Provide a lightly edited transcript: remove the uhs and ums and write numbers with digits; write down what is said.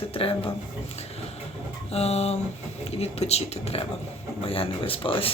Треба. І відпочити треба, бо я не виспалась.